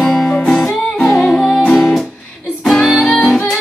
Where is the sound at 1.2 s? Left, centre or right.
Left.